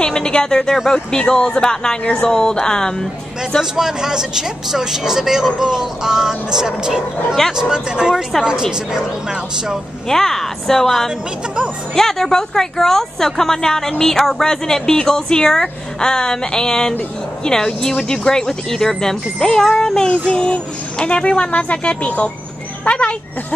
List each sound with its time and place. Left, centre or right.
0.0 s speech: left
1.1 s child singing: left
2.1 s a woman's voice: centre
3.7 s speech: centre
10.0 s a woman's voice: centre
20.1 s child singing: left
20.5 s speech: left
22.8 s child singing: left